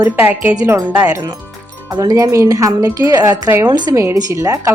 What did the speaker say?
ഒരു പാക്കേജിലുണ്ടായിരുന്നു. അതുകൊണ്ട് ഞാൻ ഹംനയ്ക്ക് ക്രയോൺസ് മേടിച്ചില്ല.